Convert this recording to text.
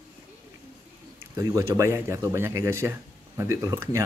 Lagi gua coba ya, jatuh banyak ya guys ya. Nanti terlalu kenyang.